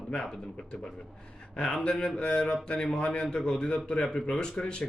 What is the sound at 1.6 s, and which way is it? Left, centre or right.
Speech, centre.